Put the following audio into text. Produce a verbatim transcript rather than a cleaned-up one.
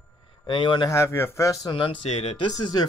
And then you want to have your first annunciator. This is your